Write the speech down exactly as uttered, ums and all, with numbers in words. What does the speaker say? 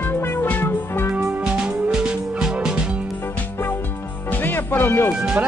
Venha para os meus braços.